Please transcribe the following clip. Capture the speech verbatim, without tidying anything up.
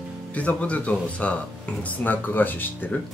ピザポテトのさ、スナック菓子知ってる？